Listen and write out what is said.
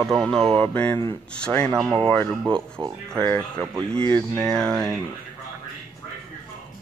I don't know. I've been saying I'm gonna write a book for the past couple of years now, and